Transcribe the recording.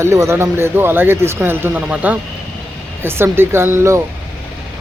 తల్లి వదలడం లేదు, అలాగే తీసుకుని వెళ్తుందన్నమాట. ఎస్ఎంటీ కాలనీలో.